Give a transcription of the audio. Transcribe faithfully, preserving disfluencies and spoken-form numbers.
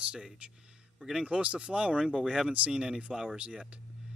Stage. We're getting close to flowering, but we haven't seen any flowers yet.